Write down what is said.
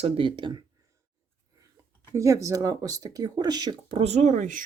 Садити. Я взяла ось такий горщик прозорий.